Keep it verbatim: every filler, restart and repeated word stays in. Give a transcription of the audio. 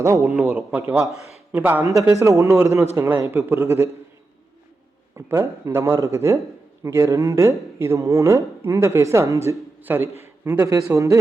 தான் ஒன்று வரும், ஓகேவா? இப்போ அந்த ஃபேஸில் ஒன்று வருதுன்னு வச்சுக்கோங்களேன். இப்போ இப்போ இருக்குது, இப்போ இந்த மாதிரி இருக்குது. இங்கே ரெண்டு, இது மூணு, இந்த ஃபேஸு அஞ்சு. சாரி, இந்த ஃபேஸ் வந்து.